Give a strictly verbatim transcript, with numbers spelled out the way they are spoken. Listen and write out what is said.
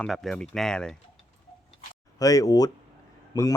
ำแบบเดิมอีกแน่เลย เฮ้ยอู๊ด มึง